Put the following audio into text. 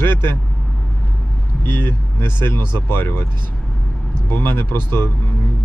Жити і не сильно запарюватись. Бо в мене просто.